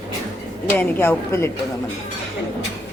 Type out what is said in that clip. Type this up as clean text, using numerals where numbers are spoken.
ഇത് എനിക്ക് ആ ഉപ്പിലിട്ടത് മതി.